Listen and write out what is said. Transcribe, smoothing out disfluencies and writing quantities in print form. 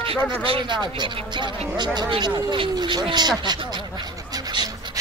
Sono rovinato. Sono rovinato.